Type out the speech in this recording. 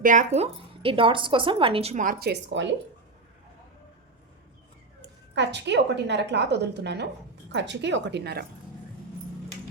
Back ఈ dots కోసం 1 inch mark చేసుకోవాలి. ఖర్చుకి 1.5 క్లాత్ వదులుతున్నాను. ఖర్చుకి 1.5.